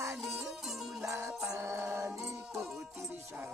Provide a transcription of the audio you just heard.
झुला पानीको तिर्सा।